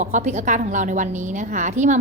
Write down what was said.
ข้อ pick a card ของเราในวันนี้นะคะ ที่มา